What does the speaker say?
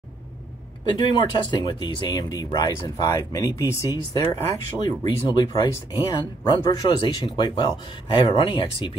Been doing more testing with these AMD Ryzen 5 mini PCs. They're actually reasonably priced and run virtualization quite well. I have it running XCP.